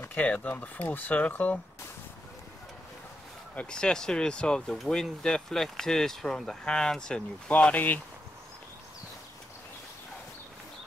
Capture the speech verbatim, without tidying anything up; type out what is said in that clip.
Okay, I've done the full circle. Accessories of the wind deflectors from the hands and your body.